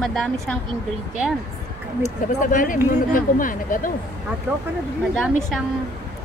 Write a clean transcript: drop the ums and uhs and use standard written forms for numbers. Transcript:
Madami siyang ingredients. Sabay-sabay mo nagkakuma, nagato. Madami siyang.